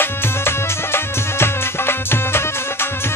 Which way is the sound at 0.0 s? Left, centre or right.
Left.